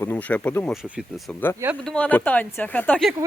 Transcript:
Тому що я подумав, що фітнесом, да? Я б думала на танцях, а так як ви.